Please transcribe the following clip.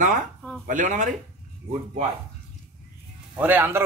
మళ్ళీ ఉన్నా మరి? Good boy. ఒరే అందరూ.